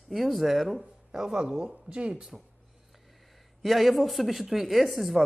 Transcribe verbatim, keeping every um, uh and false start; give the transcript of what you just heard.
E o zero é o valor de y. E aí eu vou substituir esses valores.